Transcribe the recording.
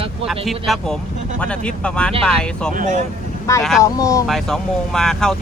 อาทิตย์ครับผม วันอาทิตย์ประมาณบ่าย2โมง บ่าย2โมง บ่าย2โมงมาเข้า